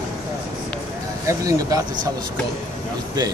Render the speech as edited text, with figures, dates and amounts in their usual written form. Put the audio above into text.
Everything about the telescope is big.